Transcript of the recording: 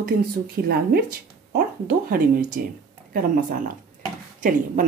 2-3 सूखी लाल मिर्च और 2 हरी मिर्चें, गरम मसाला। चलिए।